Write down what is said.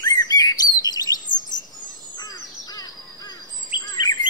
(no speech)